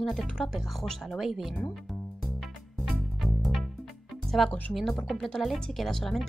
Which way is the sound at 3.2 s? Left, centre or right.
Centre.